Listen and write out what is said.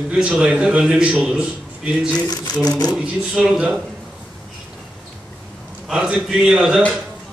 Göç olayını da önlemiş oluruz. Birinci sorum bu. İkinci sorum da artık dünyada